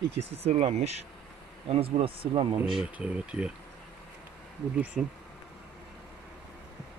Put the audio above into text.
İkisi sırlanmış. Yalnız burası sırlanmamış. Evet ya. Bu dursun.